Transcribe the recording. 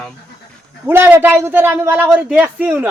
বুড়া বেটা, ইগুতারে আমি বালা করি দেখছিও না।